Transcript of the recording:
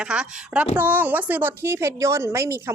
นะคะ รับรองว่าซื้อรถที่เพชรยนต์ไม่มีคำ